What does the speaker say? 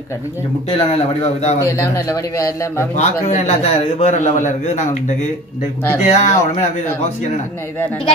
முட்டையெல்லாம் நல்ல வடிவா இதாக எல்லாம் நல்ல வடிவா எல்லாம் பார்க்கவே நல்லா தான் இருக்குது. வேற லெவலில் இருக்குது. நாங்கள் இன்றைக்கு குட்டிக்கே தான் உடனே காசு என்ன. இதை.